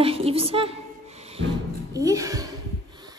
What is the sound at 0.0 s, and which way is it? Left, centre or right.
Speech, centre.